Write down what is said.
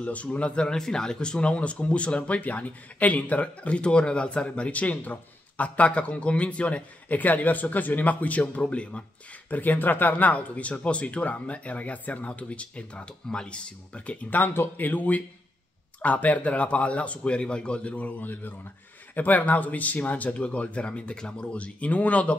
Sull'1-0 nel finale, questo 1-1 scombussola un po' i piani e l'Inter ritorna ad alzare il baricentro, attacca con convinzione e crea diverse occasioni, ma qui c'è un problema, perché è entrata Arnautovic al posto di Thuram e ragazzi, Arnautovic è entrato malissimo, perché intanto è lui a perdere la palla su cui arriva il gol dell'1-1 del Verona. E poi Arnautovic si mangia due gol veramente clamorosi. In uno, dopo